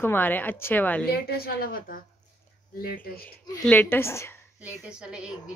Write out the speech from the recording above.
घुमा रहे हैं अच्छे वाले। लेटेस्ट वाला बता। लेटेस्ट। लेटेस्ट। लेटेस्ट वाले एक भी।